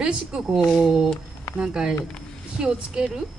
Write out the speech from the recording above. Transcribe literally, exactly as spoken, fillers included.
嬉しくこうなんか火をつける。